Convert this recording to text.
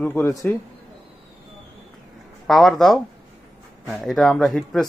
শুরু করেছি, পাওয়ার দাও। হ্যাঁ, এটা আমরা হিট প্রেস।